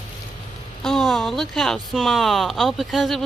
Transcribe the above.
Oh, look how small. Oh, because it was